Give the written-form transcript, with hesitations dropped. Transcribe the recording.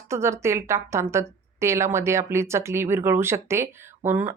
जर तेल टाकतान तर तेलामध्ये आपली चकली विरघळू शकते, म्हणून.